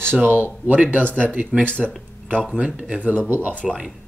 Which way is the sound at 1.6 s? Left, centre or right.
Left.